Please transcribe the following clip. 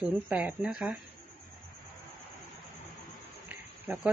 08 นะคะ แล้วก็